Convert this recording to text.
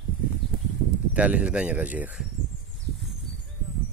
Dəliklidən yığacağıq.